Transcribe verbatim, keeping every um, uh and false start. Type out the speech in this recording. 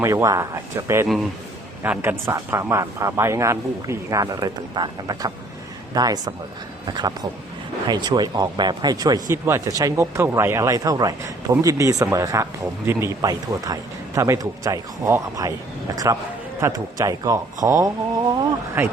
ไม่ว่าจะเป็น งานกันศาสตร์ผ้าม่านผ้าใบงานบุรีงานอะไรต่างๆนะครับ ได้เสมอนะครับผมให้ช่วยออกแบบให้ช่วยคิดว่าจะใช้งบเท่าไหร่อะไรเท่าไหร่ ผมยินดีเสมอครับผมยินดีไปทั่วไทย ถ้าไม่ถูกใจขออภัยนะครับ ถ้าถูกใจก็ขอ ให้